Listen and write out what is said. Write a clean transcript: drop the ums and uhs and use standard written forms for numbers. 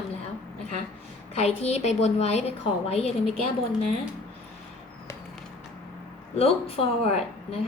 ำแล้วนะคะ ใครที่ไปบนไว้ไปขอไว้อย่าลืมไปแก้บนนะ Look forward นะคะ.